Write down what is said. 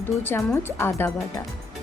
2 চামচ আদা বাটা।